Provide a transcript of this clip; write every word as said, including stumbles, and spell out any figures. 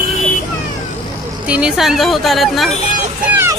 तिन्ही सांज होत आल्यात ना.